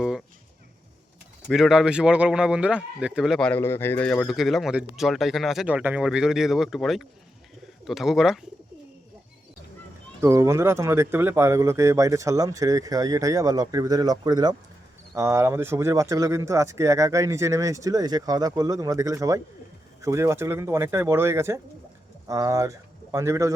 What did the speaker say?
ভিডিওটা আর বেশি বড় করবো না বন্ধুরা, দেখতে পেলে পায়রাগুলোকে খাইয়ে দাইয়ে আবার ঢুকিয়ে দিলাম। ওদের জলটা এখানে আছে, জলটা আমি আবার ভিতরে দিয়ে দেবো একটু পরেই। তো থাকুক ওরা। তো বন্ধুরা তোমরা দেখতে পেলে পায়রাগুলোকে বাইরে ছাড়লাম, ছেড়ে খাইয়ে ঠাইয়ে আবার লকটের ভিতরে লক করে দিলাম। আর আমাদের সবুজের বাচ্চাগুলো কিন্তু আজকে একা একাই নিচে নেমে এসেছিলো, এসে খাওয়া দাওয়া করলো। তোমরা দেখলে সবাই সবুজের বাচ্চাগুলো কিন্তু অনেকটাই বড় হয়ে গেছে। আর পাঞ্জাবিটাও।